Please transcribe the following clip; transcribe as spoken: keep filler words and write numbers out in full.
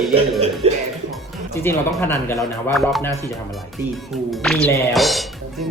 เลี่ยนเลย จริงๆ เราต้องพนันกันแล้วนะว่ารอบหน้าชีจะทำอะไร ตีพู มีแล้ว